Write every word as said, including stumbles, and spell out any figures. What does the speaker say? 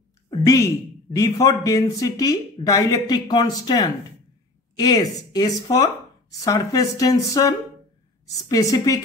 D, D for density, dielectric constant. S, S for surface tension, specific.